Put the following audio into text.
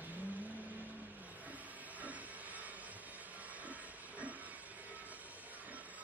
(no speech)